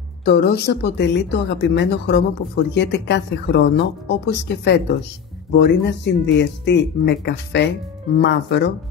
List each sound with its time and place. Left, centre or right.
0.2 s speech: left